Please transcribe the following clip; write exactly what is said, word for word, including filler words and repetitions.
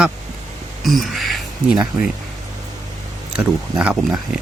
นี่นะนี่ ก็ดูนะครับผมนะ